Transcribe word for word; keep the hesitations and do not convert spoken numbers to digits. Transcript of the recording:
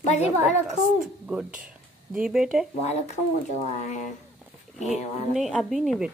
बाजी, वहाँ रखूं? गुड। जी बेटे। वहाँ रखूं जो आया? ये नहीं, अभी नहीं बेटे।